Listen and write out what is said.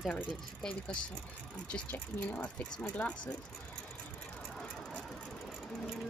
There it is. Okay, because I'm just checking, you know, I fixed my glasses.